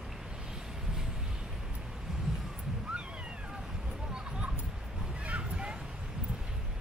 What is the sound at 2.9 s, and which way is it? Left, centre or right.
Cat, centre.